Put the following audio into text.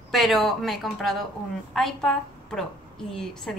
Pero me he comprado un iPad Pro y se